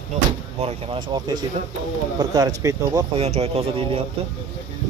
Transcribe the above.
Bor ekan, mana shu orqa eshikda bir qarich пятно bor, qolgan joyi toza deyilyapti.